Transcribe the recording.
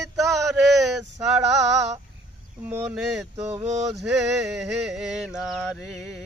তারে ছাড়া মনে তো বোঝে না রে।